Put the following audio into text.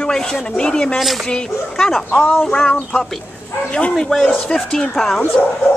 A medium energy, kind of all-round puppy. He only weighs 15 pounds.